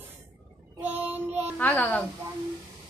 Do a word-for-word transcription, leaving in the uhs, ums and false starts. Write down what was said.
Rain, rain. ఆగు, ఆగు, ఆగు.